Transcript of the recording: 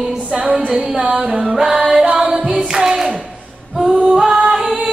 Sounding louder, ride on the peace train. Ooh, I.